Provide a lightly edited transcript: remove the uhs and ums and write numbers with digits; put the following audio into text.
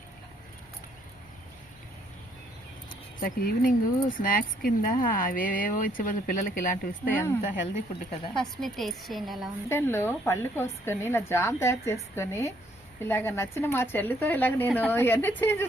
నాకు evening snacks కింద అవేవేవో ఇచ్చే బదులు పిల్లలకి ఇలాంటివి ఇస్తే ఎంత హెల్దీ ఫుడ్ కదా. ఫస్ట్ మీరు టేస్ట్ చేయండి ఎలా ఉంది. లో పళ్ళు కోసుకొని ఇలా జామ్ తయారు చేసుకొని ఇలాగ నచ్చిన మా చెల్లితో ఇలాగ నేను ఇవన్నీ చేసి.